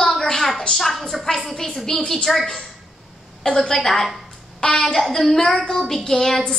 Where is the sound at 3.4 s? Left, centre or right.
Centre.